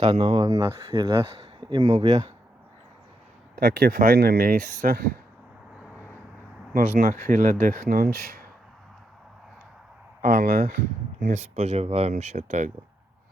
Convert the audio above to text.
Stanąłem na chwilę i mówię, takie fajne miejsce, można chwilę dychnąć, ale nie spodziewałem się tego.